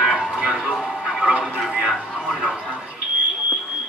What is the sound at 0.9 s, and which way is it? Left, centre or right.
Music, right.